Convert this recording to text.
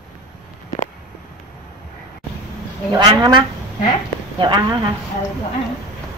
Dầu ăn hả má? Hả? Dầu ăn hả hả? Ừ, dầu ăn.